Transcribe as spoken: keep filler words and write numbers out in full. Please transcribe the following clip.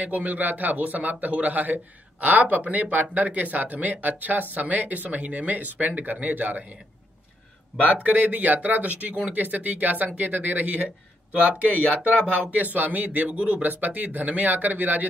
को मिल रहा था वो समाप्त हो रहा है। आप अपने पार्टनर के साथ में अच्छा समय इस महीने में स्पेंड करने जा रहे हैं। बात करें यदि यात्रा दृष्टिकोण की स्थिति क्या संकेत दे रही है, तो आपके यात्रा भाव के स्वामी देवगुरु बृहस्पति धन में आकर विराजित।